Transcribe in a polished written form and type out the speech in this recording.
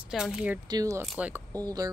Down here do look like older